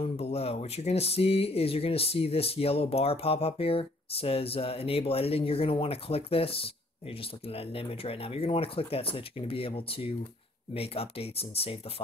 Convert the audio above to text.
Below. What you're going to see is you're going to see this yellow bar pop up here. It says enable editing. You're going to want to click this. You're just looking at an image right now, but you're going to want to click that so that you're going to be able to make updates and save the file.